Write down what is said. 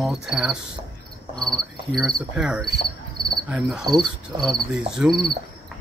Tasks here at the parish. I'm the host of the Zoom.